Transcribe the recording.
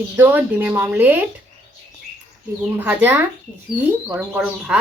সিদ্ধ, ডিমের অমলেট, বেগুন ভাজা, ঘি, গরম গরম ভাত।